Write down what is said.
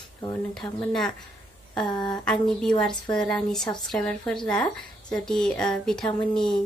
थ' नोंथांमोना आंनि भिउवार्सफोर, आंनि साबसक्राइबारफोरा जुदि बिथांमोननि।